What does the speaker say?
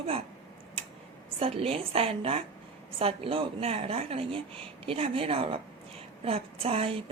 แบบ สัตว์เลี้ยงแสนรัก สัตว์โลกน่ารักอะไรเงี้ย ที่ทำให้เราแบบ ปรับใจ